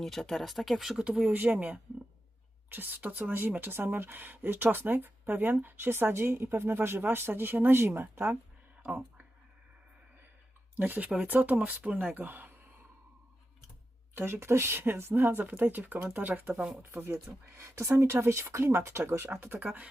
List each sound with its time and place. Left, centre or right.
0.0 s speech: centre; by 8.3 s right
10.8 s speech: right
14.2 s speech: right
16.8 s speech: right